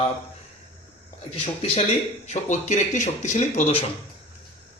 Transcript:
একটি শক্তিশালী ঐক্যের একটি শক্তিশালী প্রদর্শন।